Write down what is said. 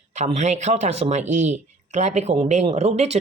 ทำให้เข้าทางสุมาอี้กลายเป็นขงเบ้งรุกได้จุด